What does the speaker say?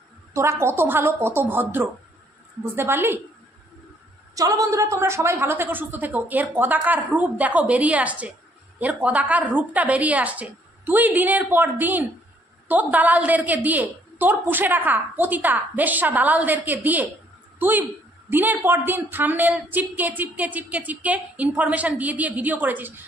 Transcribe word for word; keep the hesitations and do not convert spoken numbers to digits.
তোরা কত ভালো, কত ভদ্র, বুঝতে পারলি? চলো বন্ধুরা, তোমরা সবাই ভালো থেকো, সুস্থ থেকো। এর কদাকার রূপ দেখো বেরিয়ে আসছে, এর কদাকার রূপটা বেরিয়ে আসছে। তুই দিনের পর দিন তোর দালালদেরকে দিয়ে, তোর পুষে রাখা পতিতা বেশ্যা দালালদেরকে দিয়ে তুই দিনের পর দিন থামনেল চিপকে চিপকে চিপকে চিপকে ইনফরমেশান দিয়ে দিয়ে ভিডিও করেছিস।